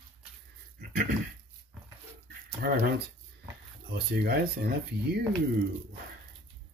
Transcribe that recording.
All right, my friends. I will see you guys in a few.